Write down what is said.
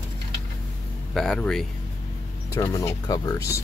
Battery terminal covers.